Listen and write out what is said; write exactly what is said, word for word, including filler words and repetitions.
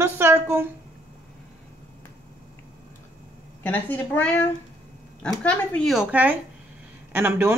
A circle. Can I see the brown? I'm coming for you, okay? And I'm doing